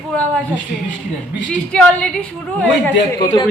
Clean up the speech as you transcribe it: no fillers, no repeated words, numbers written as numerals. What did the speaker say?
পূর্বাভাস আছে। বৃষ্টি অলরেডি শুরু হয়ে গেছে।